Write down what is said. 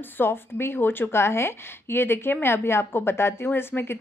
Soft भी हो चुका है। ये देखिए, मैं अभी आपको बताती हूँ इसमें।